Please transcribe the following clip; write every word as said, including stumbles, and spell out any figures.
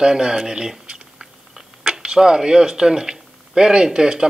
Tänään, eli Saarioisten perinteistä.